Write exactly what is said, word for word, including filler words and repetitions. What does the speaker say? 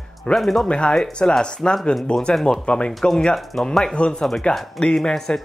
Redmi Note mười hai ấy sẽ là Snapdragon bốn Gen một và mình công nhận nó mạnh hơn so với cả Dimensity.